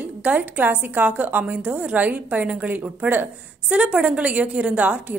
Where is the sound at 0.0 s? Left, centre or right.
Right.